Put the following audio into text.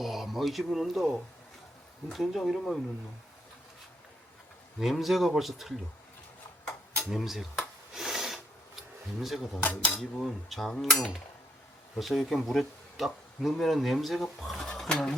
많이 집어넣는다. 된장 이런 많이 넣나? 냄새가 벌써 틀려. 냄새가 달라. 이 집은 장이요. 벌써 이렇게 물에 딱 넣으면 냄새가 팍 나는.